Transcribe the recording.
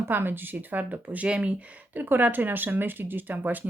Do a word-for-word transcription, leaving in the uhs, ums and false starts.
Stąpamy dzisiaj twardo po ziemi, tylko raczej nasze myśli gdzieś tam właśnie.